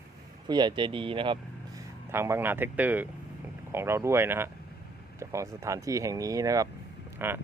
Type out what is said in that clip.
ผู้ใหญ่ใจดีนะครับ ทางบางนาแทรกเตอร์ ของเราด้วยนะฮะ เจ้าของสถานที่แห่งนี้นะครับ